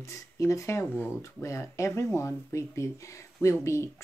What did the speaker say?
In a fair world where everyone will be.